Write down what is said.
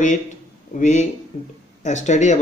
It we study.